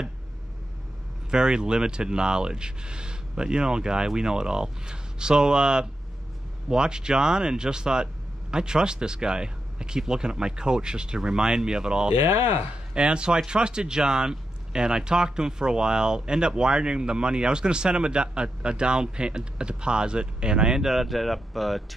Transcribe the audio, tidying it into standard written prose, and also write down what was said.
Very limited knowledge. But you know, guy, we know it all. So watched John and just thought, I trust this guy. I keep looking at my coach just to remind me of it all. Yeah. And so I trusted John, and I talked to him for a while, ended up wiring him the money. I was going to send him a down payment, a deposit, and I ended up